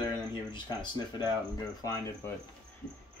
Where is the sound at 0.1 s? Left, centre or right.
Centre.